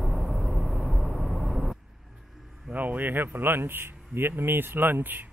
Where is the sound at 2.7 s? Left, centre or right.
Right.